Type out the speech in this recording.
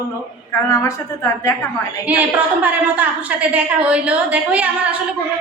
হলো, কারণ আমার সাথে তার দেখা হয় নাই। হ্যাঁ, প্রথমবারের মতো আপুর সাথে দেখা হইলো। দেখা হয়ে আমার আসলে খুব